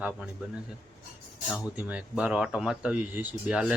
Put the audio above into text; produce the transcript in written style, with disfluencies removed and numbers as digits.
ચા પાણી બને છે ત્યાં સુધીમાં એક બારો આટો મારતા આવીએ, જેસીબી હાલે.